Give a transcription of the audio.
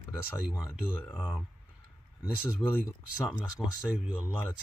But that's how you want to do it. And this is really something that's going to save you a lot of